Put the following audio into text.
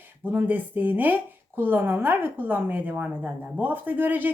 Bunun desteğini kullananlar ve kullanmaya devam edenler bu hafta görecek.